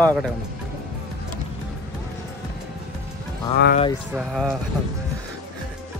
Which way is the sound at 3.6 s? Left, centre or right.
Left.